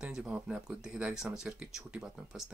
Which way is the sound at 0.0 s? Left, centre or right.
Centre.